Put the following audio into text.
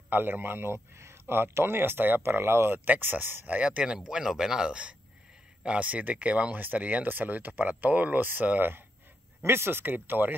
Al hermano Tony hasta allá para el lado de Texas. Allá tienen buenos venados. Así de que vamos a estar yendo. Saluditos para todos los mis suscriptores.